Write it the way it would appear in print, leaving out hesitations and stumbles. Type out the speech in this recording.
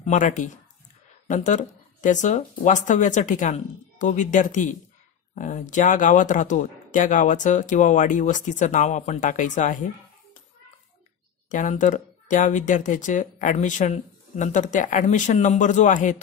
मराठी. नंतर त्याचं वास्तव्याचं ठिकाण, तो विद्यार्थी ज्या गावात राहतो त्या गावाचं किंवा वाडी वस्तीचं नाव आपण टाकायचं आहे. त्यानंतर त्या विद्यार्थ्याचे ॲडमिशन, नंतर त्या ॲडमिशन नंबर जो आहे.